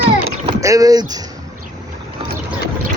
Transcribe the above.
Evet.